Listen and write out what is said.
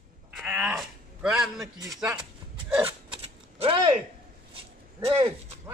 Kan na kicha. Hey! Hey!